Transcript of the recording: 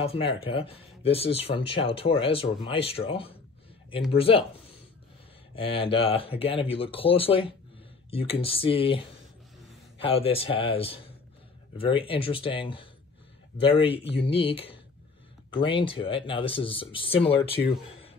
South America. This is from Chao Torres, or Maestro, in Brazil. And again, if you look closely, you can see how this has a very interesting, very unique grain to it. Now, this is similar to